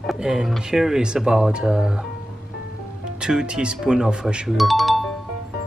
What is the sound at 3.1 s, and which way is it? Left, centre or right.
Speech, right.